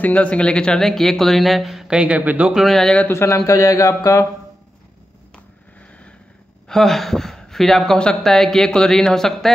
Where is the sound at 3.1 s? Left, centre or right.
Left.